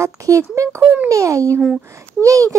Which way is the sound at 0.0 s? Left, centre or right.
Right.